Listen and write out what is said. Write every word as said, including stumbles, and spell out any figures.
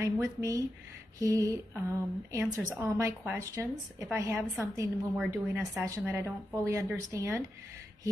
With me. He um, answers all my questions. If I have something when we're doing a session that I don't fully understand, he